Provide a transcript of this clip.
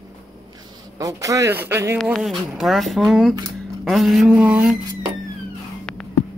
Okay, is anyone in the bathroom? Anyone?